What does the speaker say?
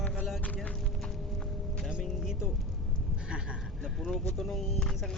Kalaki dyan. Daming hito. Napuno ko to nung isang